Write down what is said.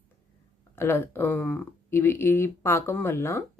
అలా ఇవి ఈ పాకం వల్ల.